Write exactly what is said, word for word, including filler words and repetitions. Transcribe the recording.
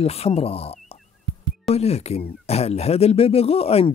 الحمراء. ولكن هل هذا الببغاء عنده؟